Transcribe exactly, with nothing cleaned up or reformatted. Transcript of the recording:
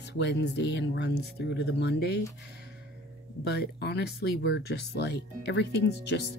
Wednesday and runs through to the Monday. But honestly, we're just like, everything's just